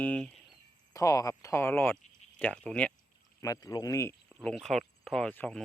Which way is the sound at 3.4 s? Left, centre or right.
Left.